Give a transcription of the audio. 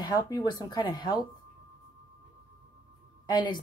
Help you with some kind of health. And it's